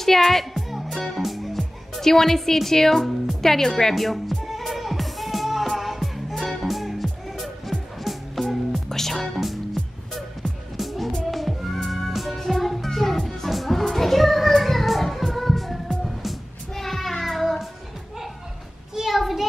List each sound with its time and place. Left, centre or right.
0.0 s speech: centre
0.7 s music: centre
1.1 s speech: centre
1.6 s a woman's voice: centre
3.9 s speech: centre
4.5 s music: centre
10.8 s music: centre
12.4 s music: centre
16.0 s music: centre
16.7 s child singing: centre
19.0 s a sound: centre